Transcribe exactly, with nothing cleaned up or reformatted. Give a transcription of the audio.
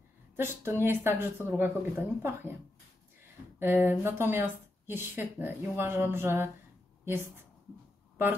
Też to nie jest tak, że co druga kobieta nim pachnie. Natomiast jest świetny i uważam, że jest bardzo